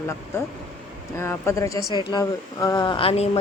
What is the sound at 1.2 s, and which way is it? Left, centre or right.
Speech, centre.